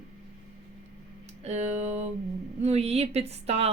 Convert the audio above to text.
Ну, її підставили.